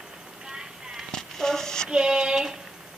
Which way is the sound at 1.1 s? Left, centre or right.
Centre.